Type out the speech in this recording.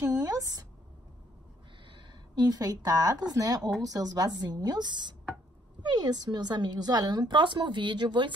Enfeitadas, né? Ou seus vasinhos. É isso, meus amigos. Olha, no próximo vídeo eu vou